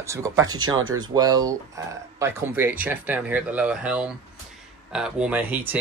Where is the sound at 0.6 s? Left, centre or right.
Right.